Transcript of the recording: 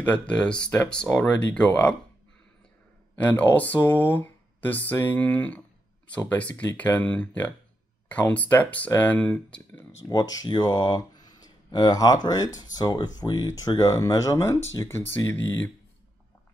That the steps already go up, and also this thing so basically can count steps and watch your heart rate. So if we trigger a measurement, you can see the